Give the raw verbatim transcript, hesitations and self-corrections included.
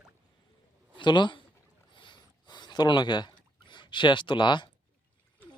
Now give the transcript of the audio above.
তোলো, তোলো না কে? শেষ তোলা।